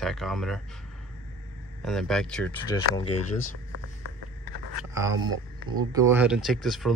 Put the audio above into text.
Tachometer, and then back to your traditional gauges. We'll go ahead and take this for a